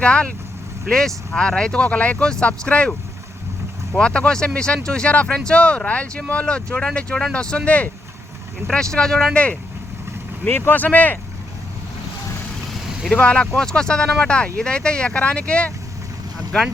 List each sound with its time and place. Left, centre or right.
0.0 s speech: centre
3.9 s speech: centre
8.7 s speech: centre
10.4 s speech: left
13.1 s speech: centre